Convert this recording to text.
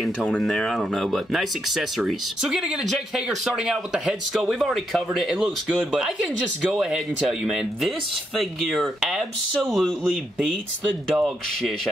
Tone in there. I don't know, but nice accessories. So getting into Jake Hager, starting out with the head sculpt. We've already covered it. It looks good, but I can just go ahead and tell you, man, this figure absolutely beats the dog shish